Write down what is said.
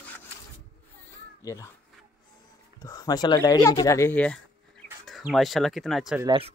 ये लो। तो माशाल्लाह डाइट इनकी डाली हुई है। तो माशाल्लाह कितना अच्छा रिलैक्स।